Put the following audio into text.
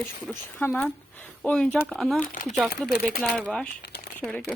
Kuruş. Hemen oyuncak ana kucaklı bebekler var. Şöyle.